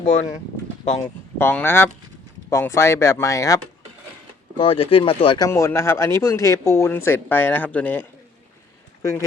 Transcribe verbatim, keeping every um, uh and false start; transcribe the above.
บนปล่องปล่องนะครับ ปล่องไฟแบบใหม่ครับ ก็จะขึ้นมาตรวจข้างบนนะครับ อันนี้เพิ่งเทปูนเสร็จไปนะครับตัวนี้ เพิ่งเท